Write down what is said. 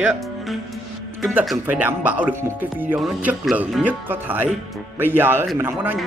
Chúng ta cần phải đảm bảo được một cái video nó chất lượng nhất có thể. Bây giờ thì mình không có nói những.